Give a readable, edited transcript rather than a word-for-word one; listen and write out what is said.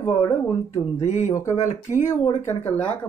Word ఉంటుంది. ఒకవేళ keyword కనుక లేక.